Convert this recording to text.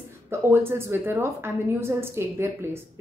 The old cells wither off and the new cells take their place.